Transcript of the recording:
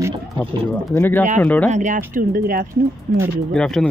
40 രൂപ. ഇതിന്റെ ഗ്രാഫ്റ്റ് ഉണ്ടോ ഇവിടെ? ഗ്രാഫ്റ്റും ഉണ്ട്. ഗ്രാഫ്റ്റിന് 100 രൂപ. ഗ്രാഫ്റ്റ്.